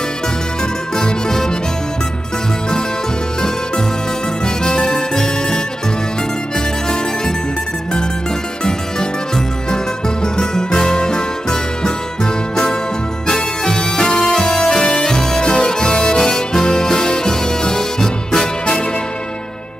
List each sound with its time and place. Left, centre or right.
0.9 s music: centre
4.6 s music: left
9.7 s music: centre
13.3 s music: centre
15.4 s music: left